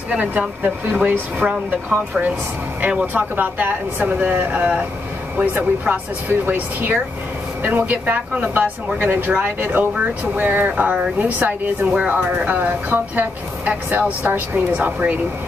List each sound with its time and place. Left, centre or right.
1.4 s speech: centre
3.1 s speech: right